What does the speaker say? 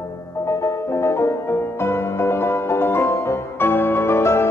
(no speech)